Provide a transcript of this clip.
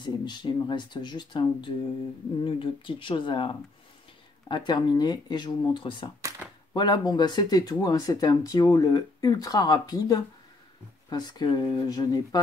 Il me reste juste une ou deux petites choses à terminer et je vous montre ça. Voilà, bon bah c'était tout, hein. C'était un petit haul ultra rapide parce que je n'ai pas